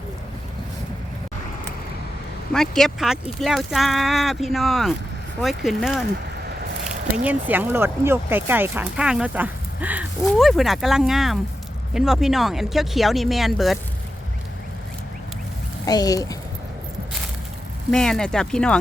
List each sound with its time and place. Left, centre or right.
2.5 s speech: centre
7.3 s speech: centre
15.9 s speech: centre
17.9 s speech: centre